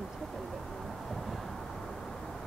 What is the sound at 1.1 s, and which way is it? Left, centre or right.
Vehicle, centre.